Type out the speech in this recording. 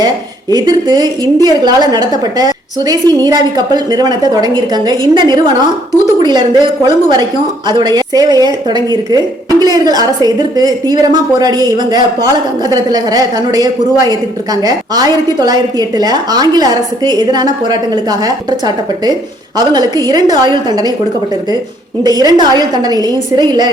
எதிர்த்து இந்தியர்களால நடத்தப்பட்ட சுதேசி நீராவி கப்பல் நிறுவனத்தை தொடங்கியிருக்காங்க. இந்த நிறுவனம் தூத்துக்குடியில இருந்து கொழும்பு வரைக்கும் அதோடைய சேவையை தொடங்கி இருக்கு. ஆங்கிலேயர்கள் அரசை எதிர்த்து தீவிரமா போராடிய இவங்க பாலகங்காதர திலகரை தன்னுடைய குருவா ஏத்துக்கிட்டு இருக்காங்க. 1908 ஆங்கில அரசுக்கு எதிரான போராட்டங்களுக்காக குற்றச்சாட்டப்பட்டு அவங்களுக்கு 2 ஆயுள் தண்டனை கொடுக்கப்பட்டிருக்கு. இந்த 2 ஆயுள் தண்டனையிலையும் சிறையில